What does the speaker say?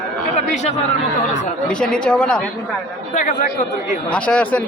এটা 20,000-এর মতো হলে স্যার। 20-এর নিচে হবে না? দেখা যাক কত কি হয়। আশায় আছেন।